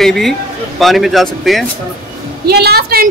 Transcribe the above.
कहीं भी पानी में जा सकते हैं। ये लास्ट।